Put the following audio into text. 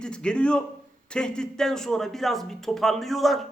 Geliyor. Tehditten sonra biraz bir toparlıyorlar.